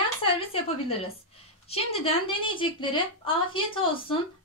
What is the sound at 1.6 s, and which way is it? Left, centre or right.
Speech, centre.